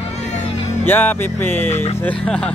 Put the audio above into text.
Ya, pipis.